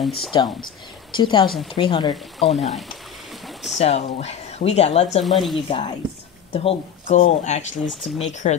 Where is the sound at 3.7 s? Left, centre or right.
Left.